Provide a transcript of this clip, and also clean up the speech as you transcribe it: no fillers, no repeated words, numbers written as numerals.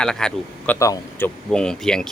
ราคาถูกก็ต้องจบวงเพียง